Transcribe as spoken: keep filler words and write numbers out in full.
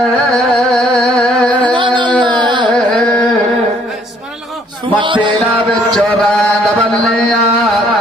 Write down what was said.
Matena bicara dabalea.